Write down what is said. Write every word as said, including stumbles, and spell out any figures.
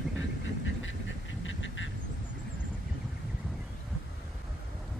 (no speech)